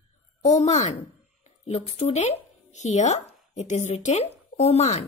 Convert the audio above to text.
Oman. Look student, here it is written Oman.